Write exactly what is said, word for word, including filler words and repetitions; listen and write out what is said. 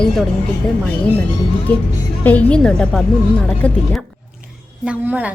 തുടങ്ങിയിട്ടുണ്ട്. മഴയും നല്ല രീതിക്ക് പെയ്യുന്നുണ്ട്. അപ്പോൾ അതൊന്നും നടക്കത്തില്ല. നമ്മൾ.